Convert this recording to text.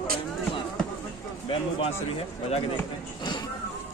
Bamboo बांसुरी है, बजा के देखते हैं।